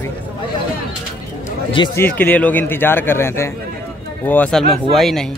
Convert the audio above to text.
जिस चीज़ के लिए लोग इंतज़ार कर रहे थे वो असल में हुआ ही नहीं।